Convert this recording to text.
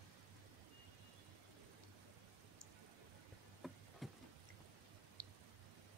(no speech)